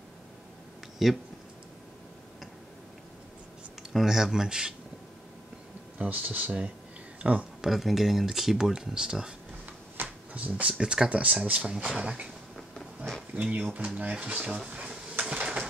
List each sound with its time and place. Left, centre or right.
1.0 s speech: centre
4.0 s speech: centre
5.9 s speech: right
7.6 s speech: centre
10.0 s a sound: right
10.8 s speech: centre
11.1 s speech: right
11.7 s speech: centre
12.5 s a sound: centre
13.3 s speech: right
14.4 s speech: centre
14.7 s dishes: right